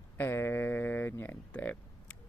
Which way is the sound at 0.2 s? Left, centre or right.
Left.